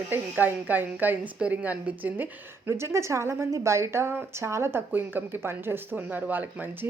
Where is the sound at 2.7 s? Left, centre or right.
Right.